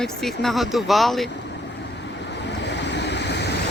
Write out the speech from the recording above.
Ми всіх нагодували.